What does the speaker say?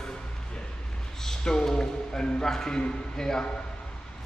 Store and racking here.